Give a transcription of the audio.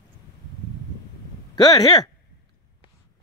Good, here.